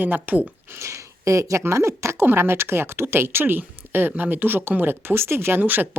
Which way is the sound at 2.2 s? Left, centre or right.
Right.